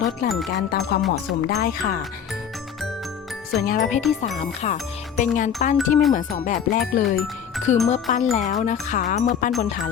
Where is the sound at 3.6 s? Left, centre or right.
Left.